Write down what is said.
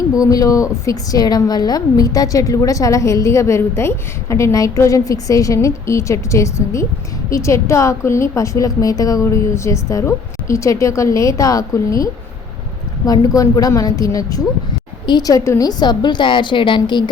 భూమిలో ఫిక్స్ చేయడం వల్ల మిగతా చెట్లు కూడా చాలా హెల్తీగా పెరుగుతాయి. అంటే నైట్రోజన్ ఫిక్సేషన్ని ఈ చెట్టు చేస్తుంది. ఈ చెట్టు ఆకుల్ని పశువులకు మేతగా కూడా యూజ్ చేస్తారు. ఈ చెట్టు యొక్క లేత ఆకుల్ని వండుకొని కూడా మనం తినొచ్చు. ఈ చెట్టుని సబ్బులు తయారు చేయడానికి ఇంకా.